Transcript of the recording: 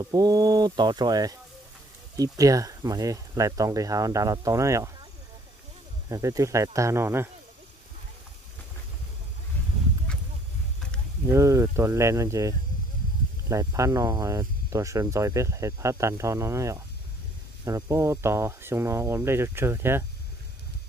Bố tỏ cho ít bia mà đi lại tòng cái hào đã là tao nó vậy cái thứ lại ta nó nè như tuần lên nó gì lại phát nó tuần sơn rồi biết lại phát tàn cho nó vậy nó bố tỏ xong nó ôm đây cho chơi thế.